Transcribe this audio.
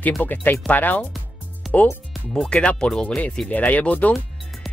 Tiempo que estáis parados o búsqueda por Google, es decir, le dais el botón.